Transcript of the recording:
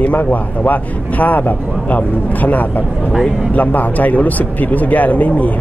นี้มากกว่า แต่ว่าถ้าแบบ ขนาดแบบโอ้ยลำบากใจหรือว่ารู้สึกผิดรู้สึกแย่แล้วไม่มี